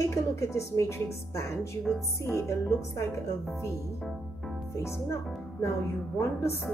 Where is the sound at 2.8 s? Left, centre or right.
Left.